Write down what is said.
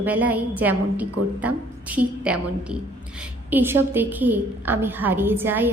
ছোটবেলায় যেমনটি করতাম ঠিক তেমনটি। এইসব দেখে আমি হারিয়ে যাই।